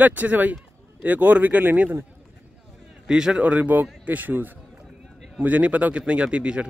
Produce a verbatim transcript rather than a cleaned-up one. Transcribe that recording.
अच्छे से भाई, एक और विकेट लेनी है तूने। टी शर्ट और रिबॉक के शूज़, मुझे नहीं पता वो कितने की आती है टी शर्ट।